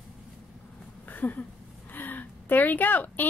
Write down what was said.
There you go.